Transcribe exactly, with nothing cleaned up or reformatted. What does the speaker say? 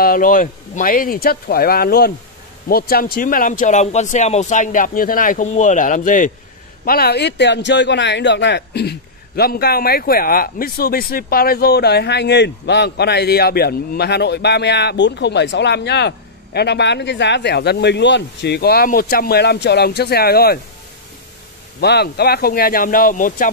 Rồi, máy thì chất khỏi bàn luôn. một trăm chín mươi lăm triệu đồng con xe màu xanh đẹp như thế này không mua để làm gì. Bác nào ít tiền chơi con này cũng được này. Gầm cao máy khỏe, Mitsubishi Pajero đời hai nghìn. Vâng, con này thì biển Hà Nội ba mươi A bốn không bảy sáu lăm nhá. Em đang bán cái giá rẻ dần mình luôn, chỉ có một trăm mười lăm triệu đồng chiếc xe này thôi. Vâng, các bác không nghe nhầm đâu, một trăm.